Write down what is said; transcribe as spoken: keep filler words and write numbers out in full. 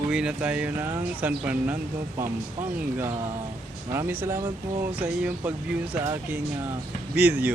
Uwi na tayo ng San Fernando, Pampanga. Maraming salamat po sa iyong pag-view sa aking ah, video.